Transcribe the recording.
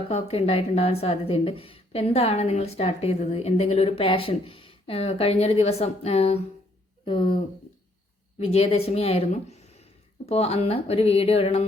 ഒക്കെ ഉണ്ടായിട്ടുണ്ടാകാൻ സാധ്യതയുണ്ട്. അപ്പം എന്താണ് നിങ്ങൾ സ്റ്റാർട്ട് ചെയ്തത്? എന്തെങ്കിലും ഒരു പാഷൻ. കഴിഞ്ഞൊരു ദിവസം വിജയദശമി ആയിരുന്നു. അപ്പോൾ അന്ന് ഒരു വീഡിയോ ഇടണം.